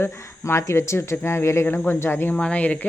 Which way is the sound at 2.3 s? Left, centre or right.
Left.